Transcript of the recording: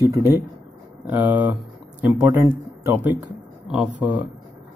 You today important topic of.